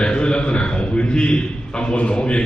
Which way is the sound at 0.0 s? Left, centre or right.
Left.